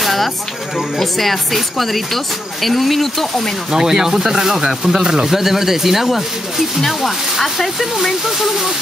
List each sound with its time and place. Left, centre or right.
0.0 s a sound: centre
0.9 s speech: centre
3.7 s speech: centre
8.3 s speech: centre